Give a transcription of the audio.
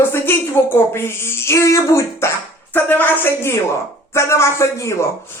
Сидіть в окопі і будьте. Це не ваше діло. Це не ваше діло.